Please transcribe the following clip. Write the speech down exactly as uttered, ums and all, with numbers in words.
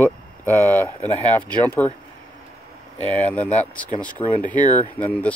Uh, and a half jumper, and then that's gonna screw into here, and then this